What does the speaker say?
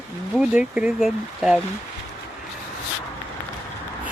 Буде хризантем.